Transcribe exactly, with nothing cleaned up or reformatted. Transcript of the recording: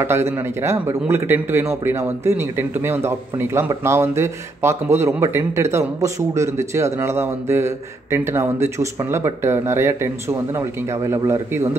ஆகுதுன்னு நினைக்கிறேன். பட் உங்களுக்கு டென்ட் வேணும் அப்படின்னா வந்து நீங்கள் டென்ட்டுமே வந்து ஆப்ட் பண்ணிக்கலாம். பட் நான் வந்து பார்க்கும்போது ரொம்ப டென்ட் எடுத்தால் ரொம்ப சூடு இருந்துச்சு. அதனால தான் வந்து டென்ட் நான் வந்து சூஸ் பண்ணல. பட் நிறையா டென்ட்ஸும் வந்து நம்மளுக்கு இங்கே அவைலபிளாக இருக்குது. இது வந்து.